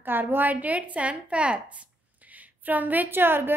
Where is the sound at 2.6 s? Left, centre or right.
Right.